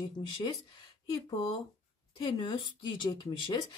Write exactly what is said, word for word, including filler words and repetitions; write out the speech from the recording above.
Diyecekmişiz. Hipotenüs diyecekmişiz.